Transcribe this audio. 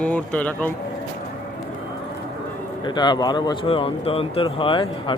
মুহূর্ত এরকম, এটা 12 বছর অন্তর অন্তর হয়। আর